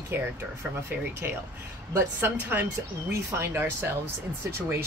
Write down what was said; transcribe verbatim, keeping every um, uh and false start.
Character from a fairy tale. But sometimes we find ourselves in situations.